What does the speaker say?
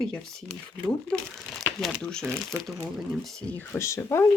Я всі їх люблю, я дуже з задоволенням всі їх вишиваю.